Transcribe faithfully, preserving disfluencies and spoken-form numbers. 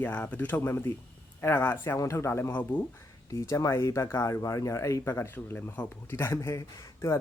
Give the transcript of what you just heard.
ကဘယ်သူထုတ်မှန်းမသိ။အဲ့ဒါကဆရာဝန်ထုတ်တာလည်းမဟုတ်ဘူး။ဒီကျန်းမာရေးဘက်ကဘာလို့ညာအဲ့ဒီဘက်ကထုတ်တယ်လည်းမဟုတ်ဘူး။ဒီတိုင်းပဲသူက။